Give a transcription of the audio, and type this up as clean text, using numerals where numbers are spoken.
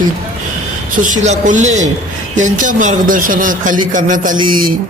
सुशीला कोल्हे यांच्या मार्गदर्शनाखाली करण्यात आली.